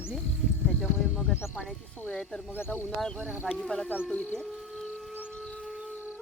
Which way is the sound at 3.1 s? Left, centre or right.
Right.